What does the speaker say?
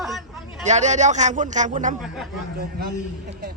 เดี๋ยวเดี๋ยวเดี๋ยว ข้างพุ้น ข้างพุ้นนำ